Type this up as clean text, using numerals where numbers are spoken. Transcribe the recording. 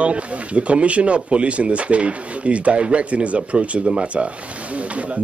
The Commissioner of Police in the state is direct in his approach to the matter.